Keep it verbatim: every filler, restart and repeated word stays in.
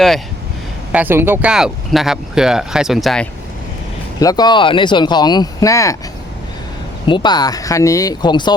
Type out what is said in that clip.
เลย แปดศูนย์เก้าเก้า นะครับเผื่อใครสนใจ แล้วก็ในส่วนของหน้า หมูป่าคันนี้โครงส้ม